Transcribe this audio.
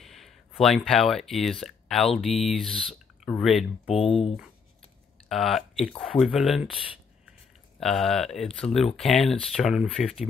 Flame Power is Aldi's Red Bull equivalent. It's a little can, it's 250